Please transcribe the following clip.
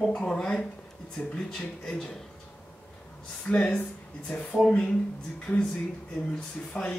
Hypochlorite, it's a bleaching agent. SLES, it's a foaming, decreasing, emulsifying.